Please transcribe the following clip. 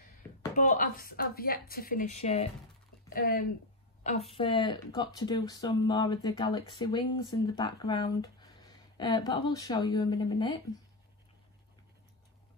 But I've yet to finish it. I've got to do some more of the galaxy wings in the background, but I will show you them in a minute.